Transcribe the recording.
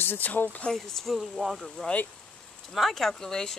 This whole place is filled with water, right? To my calculation.